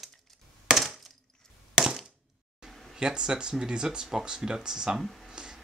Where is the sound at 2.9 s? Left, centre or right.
Centre.